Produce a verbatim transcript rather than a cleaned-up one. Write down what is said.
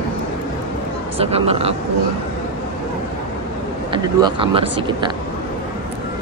Sekamar aku. Ada dua kamar sih kita.